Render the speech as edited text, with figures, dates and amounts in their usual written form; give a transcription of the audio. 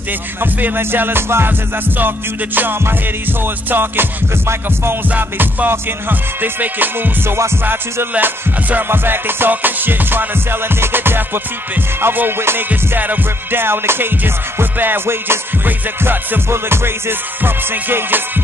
I'm feeling jealous vibes as I stalk through the charm. I hear these whores talking, cause microphones I be sparking, huh? They faking moves, so I slide to the left. I turn my back, they talking shit, trying to sell a nigga death, but peep it. I roll with niggas that'll rip down the cages with bad wages, razor cuts and bullet grazes, pumps and gauges.